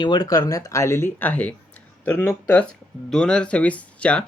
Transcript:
निवड करण्यात आलेली आहे? तर नुकतंच 2026च्या.